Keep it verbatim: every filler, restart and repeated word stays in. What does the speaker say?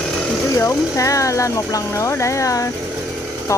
Chú Dũng sẽ lên một lần nữa để.